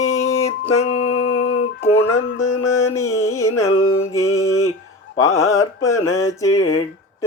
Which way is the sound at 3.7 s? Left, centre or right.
Left.